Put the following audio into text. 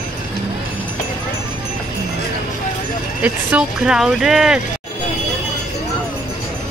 It's so crowded.